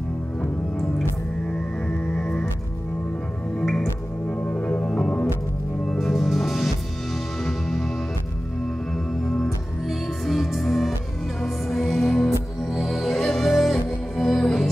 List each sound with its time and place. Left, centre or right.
2.1 s music: centre
4.3 s music: left
5.9 s music: centre
8.9 s music: centre